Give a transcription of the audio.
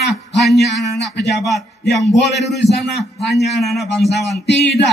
Hanya anak-anak pejabat, yang boleh duduk di sana hanya anak-anak bangsawan. Tidak.